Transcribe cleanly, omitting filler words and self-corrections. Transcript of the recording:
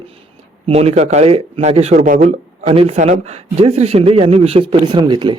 मोनिका काळे, नागेश्वर बागुल, अनिल सानप, जयश्री शिंदे यांनी विशेष परिश्रम घेतले.